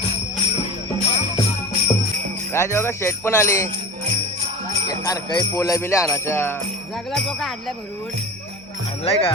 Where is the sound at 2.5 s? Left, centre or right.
Centre.